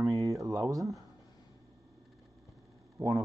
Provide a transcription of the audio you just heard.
Lauzon. 1 of